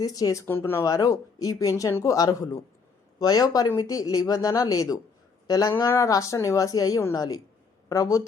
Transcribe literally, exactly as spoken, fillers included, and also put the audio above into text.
చేసుకుంటున్న వారు ఈ పెన్షన్కు అర్హులు. వయోపరిమితి నిబంధన లేదు. తెలంగాణ రాష్ట్ర నివాసి అయి ఉండాలి. ప్రభుత్వ.